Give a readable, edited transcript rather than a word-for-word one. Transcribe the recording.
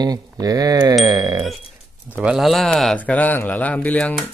Yes. Coba Lala sekarang. Lala ambil yang